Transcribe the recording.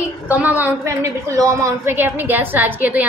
कम amount में हमने बिल्कुल लो अमाउंट में क्या अपनी गैस चार्ज किया। तो यहाँ।